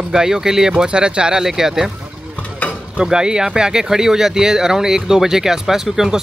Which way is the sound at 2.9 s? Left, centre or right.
Centre.